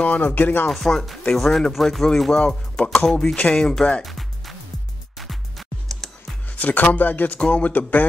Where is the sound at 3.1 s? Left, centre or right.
Centre.